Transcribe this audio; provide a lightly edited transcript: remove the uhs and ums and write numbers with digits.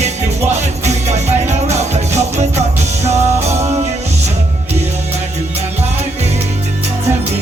You want คุยก่อนไหมแล้วเราค่อยคบเมื่อตอนพร้อม เดียวมากันมาหลายปี ถ้ามี